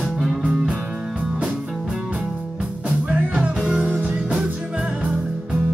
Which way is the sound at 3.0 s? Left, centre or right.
Right.